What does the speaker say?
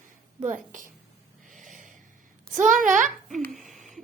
Black. Sonra.